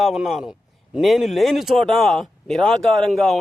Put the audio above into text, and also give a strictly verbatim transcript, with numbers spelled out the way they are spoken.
ఉన్నాను. నేను లేని చోట నిరాకారంగా.